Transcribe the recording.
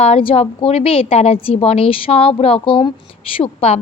জপ করবে তারা জীবনে সব রকম সুখ পাবে।